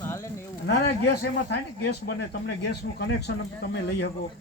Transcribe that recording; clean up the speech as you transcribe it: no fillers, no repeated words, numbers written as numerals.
ના ના, ગેસ એમાં થાય ને, ગેસ બને, તમને ગેસનું કનેક્શન તમે લઈ શકો.